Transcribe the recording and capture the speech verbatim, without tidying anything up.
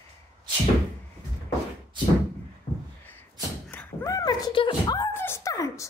Mama to do all the stunts.